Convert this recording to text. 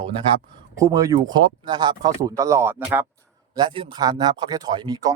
นะครับ คู่มืออยู่ครบนะครับ เข้าศูนย์ตลอดนะครับ และที่สำคัญนะครับเข้าเกียร์ถอยมีกล้อง